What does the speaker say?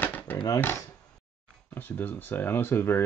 Very nice. Actually, doesn't say. I know it says very